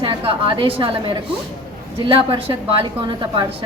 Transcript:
శాఖ ఆదేశాల మేరకు జిల్లా పరిషత్ బాలికోన్నత పాఠశాల.